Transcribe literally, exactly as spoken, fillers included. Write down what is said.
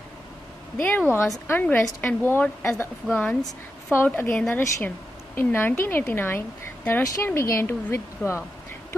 There was unrest and war as the Afghans fought against the Russians. In nineteen eighty-nine, the Russians began to withdraw.